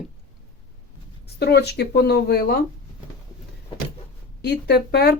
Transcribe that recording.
Строчки поновила. І тепер